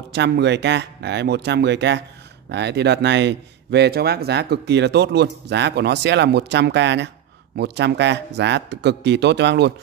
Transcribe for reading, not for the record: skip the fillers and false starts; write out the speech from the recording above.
110k. Đấy, 110k. Đấy, thì đợt này về cho bác giá cực kỳ là tốt luôn. Giá của nó sẽ là 100k nhá. 100k, giá cực kỳ tốt cho bác luôn.